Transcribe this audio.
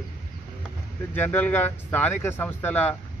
జనరల్గా స్థానిక సంస్థల